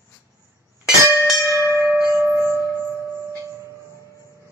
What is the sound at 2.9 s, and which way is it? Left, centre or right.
Music, left.